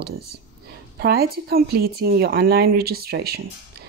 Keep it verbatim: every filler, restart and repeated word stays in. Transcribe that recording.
Prior to completing your online registration,